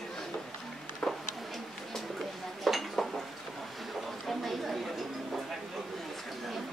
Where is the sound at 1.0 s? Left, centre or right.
Left.